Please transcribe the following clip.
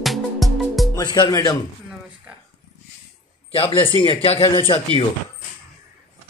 नमस्कार मैडम। नमस्कार। क्या ब्लेसिंग है, क्या कहना चाहती हो?